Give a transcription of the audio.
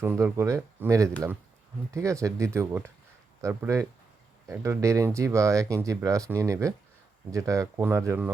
সুন্দর করে মেরে দিলাম, ঠিক আছে, দ্বিতীয় কোট। তারপরে একটা 1.5 ইঞ্চি বা 1 ইঞ্চি ব্রাশ নিয়ে নেবে, যেটা কোনার জন্য।